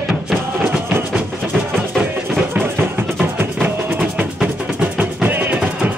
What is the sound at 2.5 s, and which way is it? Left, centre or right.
Music, right.